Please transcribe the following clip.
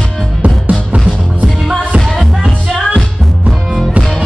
See my satisfaction.